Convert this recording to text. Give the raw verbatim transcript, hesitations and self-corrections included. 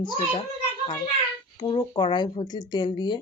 Soda আর পুরো কড়াই ভর্তি তেল দিয়ে।